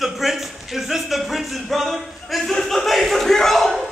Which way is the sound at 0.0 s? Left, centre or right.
Centre.